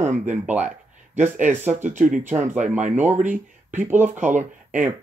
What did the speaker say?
Than black, just as substituting terms like minority, people of color, and